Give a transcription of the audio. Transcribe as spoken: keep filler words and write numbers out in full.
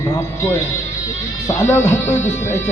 राबतोय, सालं घालतोय दुसऱ्याच्या.